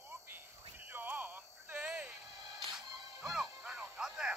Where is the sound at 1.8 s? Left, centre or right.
Centre.